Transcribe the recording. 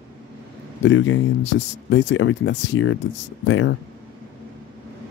Video games, just basically everything that's here that's there.